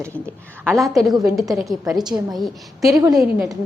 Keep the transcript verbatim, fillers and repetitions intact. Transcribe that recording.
జరిగింది. అలా తెలుగు వెండితెరకి పరిచయం అయ్యి తిరుగులేని నటన.